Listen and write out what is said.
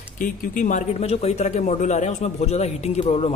कि क्योंकि मार्केट में जो कई तरह के मॉड्यूल आ रहे हैं उसमें बहुत ज़्यादा हीटिंग की प्रॉब्लम।